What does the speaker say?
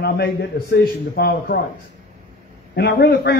I made that decision to follow Christ. And I really found